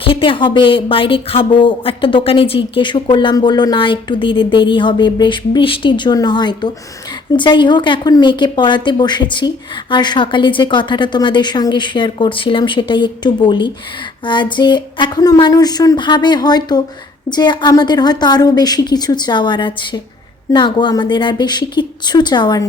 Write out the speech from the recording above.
খেতে হবে, বাইরে খাবো। একটা দোকানে জিজ্ঞেসও করলাম, বললো না একটু দেরি হবে, বেশ বৃষ্টির জন্য হয়তো। যাই হোক, এখন মেয়েকে পড়াতে বসেছি। আর সকালে যে কথাটা তোমাদের সঙ্গে শেয়ার করছিলাম সেটাই একটু বলি, যে এখনও মানুষজন ভাবে হয়তো যে আমাদের হয়তো আরও বেশি কিছু চাওয়ার আছে। না গো, আমাদের আর বেশি কিচ্ছু চাওয়ার।